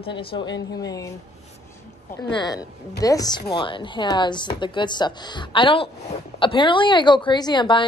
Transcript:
Is so inhumane. And then this one has the good stuff. Apparently I go crazy on buying.